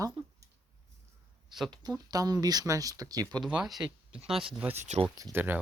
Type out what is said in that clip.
В садку там більш-менш такі по 20, 15-20 років дерева.